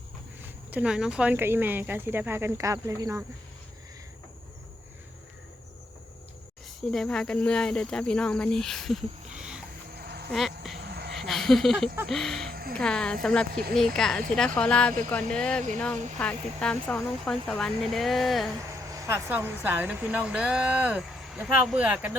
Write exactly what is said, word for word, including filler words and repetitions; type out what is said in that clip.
จะหน่อยน้องคอนกับอีแม่ก็สิได้พากันกลับเลยพี่น้อง สิได้พากันเมื่อยเด้อจ้าพี่น้องมานี่ แม่ ค่ะสำหรับคลิปนี้กะสิได้ขอลาไปก่อนเด้อพี่น้องฝากติดตามซองน้องคอนสวรรค์เด้อ ฝากซ่องลูกสาวนะพี่น้องเด้ออย่าพาเบื่อกันเด้อ